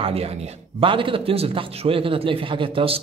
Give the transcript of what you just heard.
يعني. بعد كده بتنزل تحت شوية كده تلاقي في حاجة task.